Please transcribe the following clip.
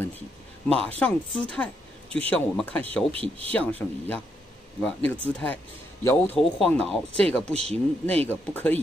问题，马上姿态就像我们看小品相声一样，对吧？那个姿态摇头晃脑，这个不行，那个不可以。